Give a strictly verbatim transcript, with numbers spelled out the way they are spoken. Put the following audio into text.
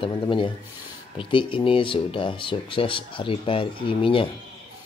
Teman-teman ya. Berarti ini sudah sukses repair I M E I-nya.